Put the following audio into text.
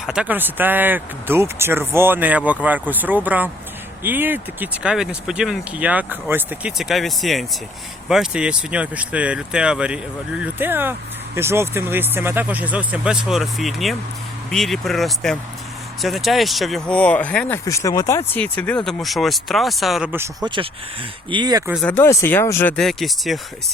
А також розцвітає дуб червоний або кверкус рубра. І такі цікаві несподіванки, як ось такі цікаві сіянці. Бачите, є від нього пішли лютеа із жовтим листям, а також є зовсім безхлорофільні білі прирости. Це означає, що в його генах пішли мутації, це дивно, тому що ось траса, роби, що хочеш. І, як ви здогадалися, я вже деякі з цих